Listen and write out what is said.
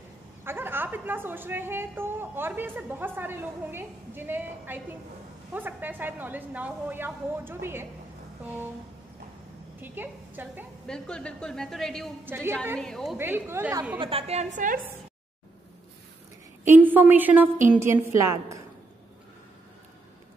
अगर आप इतना सोच रहे हैं तो और भी ऐसे बहुत सारे लोग होंगे जिन्हें I think हो सकता है शायद नॉलेज ना हो या हो, जो भी है। तो ठीक है, चलते हैं। बिल्कुल बिल्कुल, मैं तो रेडी हूँ, मुझे जाननी चलिए फिर है। ओके, बिल्कुल आपको चलिए। बताते हैं answers। Information of Indian flag.